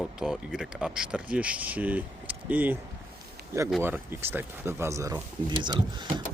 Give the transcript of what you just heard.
Auto YA40 i Jaguar X-Type 2.0 diesel.